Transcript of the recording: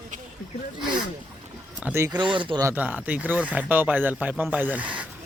आता इकडं वर तो आता आता इकडं वर पायपा पाय झाल, पायपा पाय झाल.